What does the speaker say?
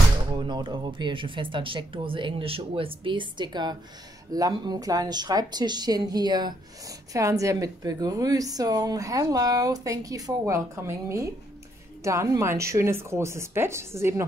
Die nordeuropäische Festlandsteckdose, englische USB-Sticker, Lampen, kleines Schreibtischchen hier, Fernseher mit Begrüßung. Hello, thank you for welcoming me. Dann mein schönes großes Bett. Das ist eben noch.